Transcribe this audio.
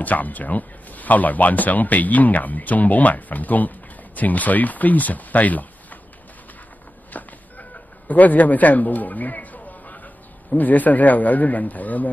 站長，後來患上鼻咽癌，仲冇埋份工，情緒非常低落。嗰時係咪真係冇用咧？咁自己身體又有啲問題咁樣。